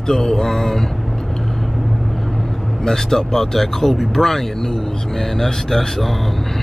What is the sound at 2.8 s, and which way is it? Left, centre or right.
Speech, centre.